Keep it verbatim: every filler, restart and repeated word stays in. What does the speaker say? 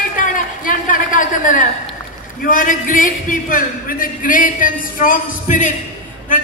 ആയിട്ടാണ് ഞാൻ കണക്കാക്കുന്നത്. You are a great people with a great and strong spirit.